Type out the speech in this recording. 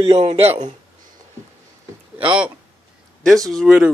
You on that one. Y'all, this was where the